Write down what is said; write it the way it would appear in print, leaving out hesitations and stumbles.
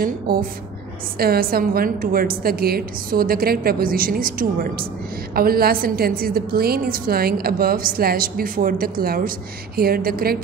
Of someone towards the gate, so the correct preposition is towards. Our last sentence is the plane is flying above slash before the clouds. Here the correct